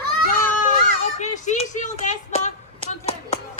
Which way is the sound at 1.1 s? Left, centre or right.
Left.